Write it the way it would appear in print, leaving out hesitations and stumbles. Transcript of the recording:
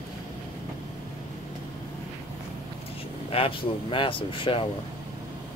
Absolute massive shower.